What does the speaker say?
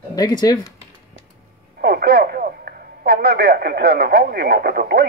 Negative. Oh, God. Well, maybe I can turn the volume up at the bleep.